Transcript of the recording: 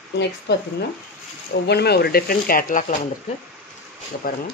Next பார்த்தீங்கன்னா ஒவ்வொன்றுமே ஒரு டிஃப்ரெண்ட் கேட்லாகில் வந்திருக்கு. இங்கே பாருங்கள்.